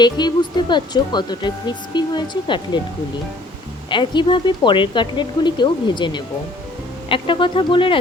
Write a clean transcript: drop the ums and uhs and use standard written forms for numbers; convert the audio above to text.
দেখেই বুঝতে পারছো কতটা ক্রিস্পি হয়েছে কাটলেটগুলি। একইভাবে পরের কাটলেটগুলিকেও ভেজে নেব। একটা কথা বলে রাখি।